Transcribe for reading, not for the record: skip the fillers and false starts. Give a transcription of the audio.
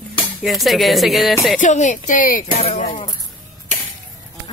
Gesek, gesek, gesek. Ngece karo.